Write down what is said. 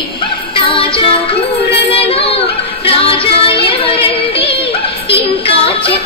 తాజా కూరలలో రాజా ఎవరండి? ఇంకా.